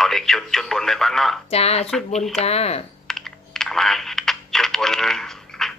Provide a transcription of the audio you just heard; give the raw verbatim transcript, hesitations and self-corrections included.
เอาเลขชุดชุดบนไปก่อนเนาะ จ้า ชุดบนจ้า มาชุดบน